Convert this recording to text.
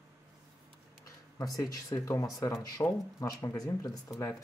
На все часы Thomas Aaron Scholl наш магазин предоставляет.